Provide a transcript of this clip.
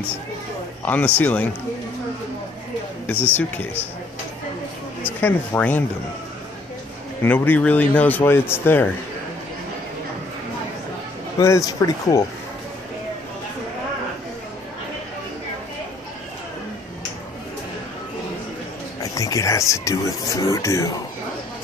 On the ceiling is a suitcase. It's kind of random. Nobody really knows why it's there. But it's pretty cool. I think it has to do with voodoo.